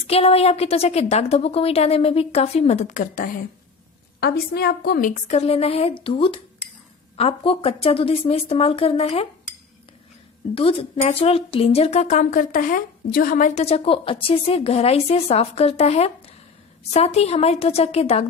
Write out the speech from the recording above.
इसके अलावा ये आपकी त्वचा के दाग धब्बों को मिटाने में भी काफी मदद करता है। अब इसमें आपको मिक्स कर लेना है दूध। आपको कच्चा दूध इसमें इस्तेमाल करना है। दूध नेचुरल क्लींजर का काम करता है, जो हमारी त्वचा को अच्छे से गहराई से साफ करता है। साथ ही हमारी त्वचा के दाग